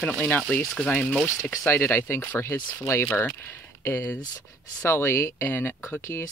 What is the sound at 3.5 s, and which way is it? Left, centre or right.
Speech, left.